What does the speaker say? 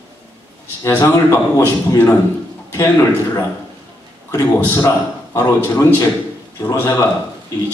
세상을 바꾸고 싶으면은 펜을 들어라. 그리고 쓰라. 바로 전원책 변호사가 이